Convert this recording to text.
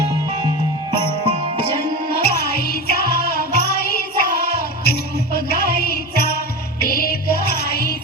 जन्म बाईचा, बाईचा खूप घाईचा, एक आई.